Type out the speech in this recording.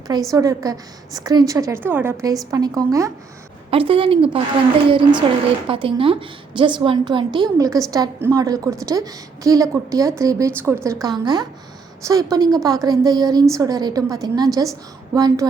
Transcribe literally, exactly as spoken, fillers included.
ப்ரைஸோடு இருக்க ஸ்க்ரீன்ஷாட் எடுத்து order place பண்ணிக்கோங்க. அடுத்ததாக நீங்கள் பார்க்குற அந்த இயரிங்ஸோட ரேட் பார்த்தீங்கன்னா just one twenty. உங்களுக்கு ஸ்டட் மாடல் கொடுத்துட்டு கீழே குட்டியாக த்ரீ பீட்ஸ் கொடுத்துருக்காங்க. ஸோ இப்போ நீங்கள் பார்க்குற இந்த இயரிங்ஸோட ரேட்டும் பார்த்தீங்கன்னா just one twenty.